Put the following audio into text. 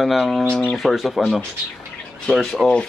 Ng source of